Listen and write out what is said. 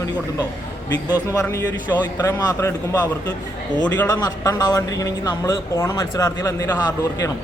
വേണ്ടി കൊടുത്തിട്ടുണ്ടോ? Big boss എന്ന് പറഞ്ഞ ഈ ഒരു ഷോ ഇത്രയും മാത്രം എടുക്കുമ്പോൾ അവർക്ക് കോടികളുടെ നഷ്ടം ഉണ്ടാവാണ്ടിരിക്കണമെങ്കിൽ നമ്മൾ പോണ മത്സരാർത്ഥികൾ എന്തെങ്കിലും ഹാർഡ് വർക്ക് ചെയ്യണം.